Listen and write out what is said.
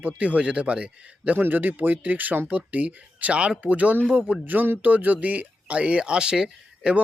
সম্পত্তি হয়ে যেতে পারে। দেখুন, যদি পৈতৃক সম্পত্তি 4 প্রজন্ম পর্যন্ত যদি আসে এবং